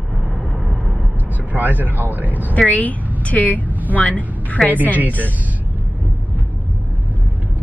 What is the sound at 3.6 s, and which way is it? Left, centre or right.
Vehicle, right.